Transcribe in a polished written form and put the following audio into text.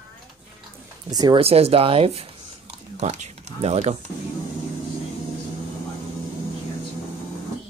You see where it says dive? Watch. Now let go.